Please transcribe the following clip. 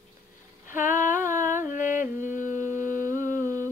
Hallelujah.